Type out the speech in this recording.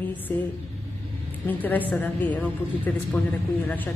Se vi interessa davvero potete rispondere qui e lasciare.